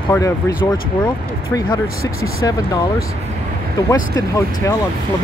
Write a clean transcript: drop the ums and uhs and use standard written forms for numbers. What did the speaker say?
Part of Resorts World, $367. The Westin Hotel on